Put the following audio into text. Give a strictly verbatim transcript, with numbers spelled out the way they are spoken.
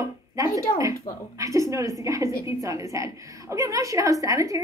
That's They don't, though. I just noticed the guy has a pizza on his head. Okay, I'm not sure how sanitary.